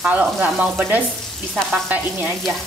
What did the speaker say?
Kalau nggak mau pedes bisa pakai ini aja.